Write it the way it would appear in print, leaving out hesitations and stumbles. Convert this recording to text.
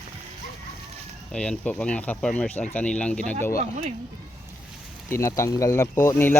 Ayan po mga ka-farmers ang kanilang ginagawa. Tinatanggal na po nila.